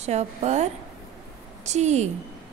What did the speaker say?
श पर ची।